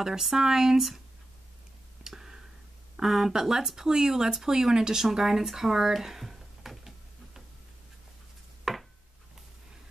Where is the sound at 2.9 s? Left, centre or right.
Centre.